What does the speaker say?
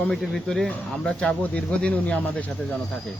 কমিটির ভিতরে আমরা চাবো দীর্ঘদিন উনি আমাদের সাথে যেন থাকে।